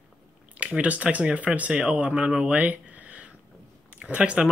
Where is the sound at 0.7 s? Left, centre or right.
Right.